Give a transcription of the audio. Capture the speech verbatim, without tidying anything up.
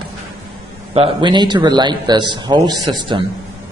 But we need to relate this whole system.